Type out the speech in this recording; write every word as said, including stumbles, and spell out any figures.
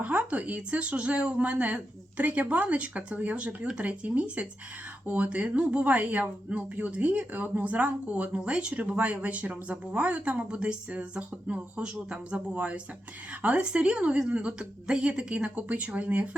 Багато, і це ж уже у мене третя баночка, це я вже п'ю третій місяць. От, і, ну, буває, я, ну, п'ю дві, одну зранку, одну ввечері, буває, вечором забуваю там або десь заход, ну, хожу, там забуваюся. Але все рівно він, от, дає такий накопичувальний ефект.